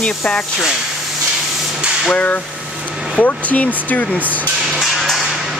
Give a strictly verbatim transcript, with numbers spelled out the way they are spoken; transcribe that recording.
Manufacturing, where fourteen students.